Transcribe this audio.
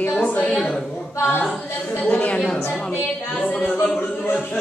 Mudaliandan Swami.